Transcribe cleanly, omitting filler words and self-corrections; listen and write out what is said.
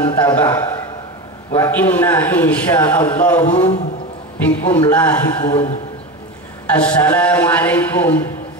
Taba' wa inna insyaallahu bikum lahiqun. Assalamualaikum.